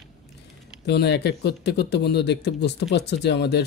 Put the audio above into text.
তো এক এক করতে করতে বন্ধু দেখতে বুঝতে পারছো যে আমাদের।